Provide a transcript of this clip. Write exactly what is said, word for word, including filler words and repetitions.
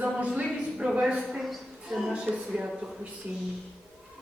За можливість провести це наше свято осіннє.